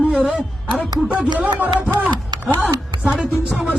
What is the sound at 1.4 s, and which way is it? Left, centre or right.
Speech, right.